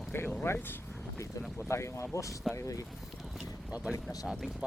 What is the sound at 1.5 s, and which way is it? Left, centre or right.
Speech, left.